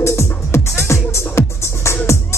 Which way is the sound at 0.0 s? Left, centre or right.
Left.